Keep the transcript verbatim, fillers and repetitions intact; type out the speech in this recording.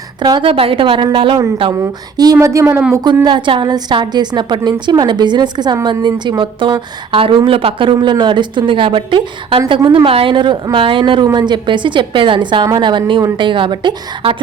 తర్వాత బయట వరండాలో ఉంటాము. ఈ మధ్య మనం ముకుంద ఛానల్ స్టార్ట్ చేసినప్పటి నుంచి మన బిజినెస్కి సంబంధించి మొత్తం ఆ రూమ్లో, పక్క రూమ్లో నడుస్తుంది కాబట్టి, అంతకుముందు మా ఆయన మా ఆయన రూమ్ అని చెప్పేసి చెప్పేదాన్ని, సామాన్ అవన్నీ ఉంటాయి కాబట్టి అట్లా.